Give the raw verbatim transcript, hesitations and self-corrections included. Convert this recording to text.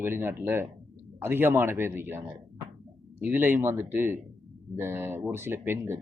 வெளிநாட்டில் அதிகமான பேர் இருக்கிறாங்க. இதுலேயும் வந்துட்டு இந்த ஒரு சில பெண்கள்.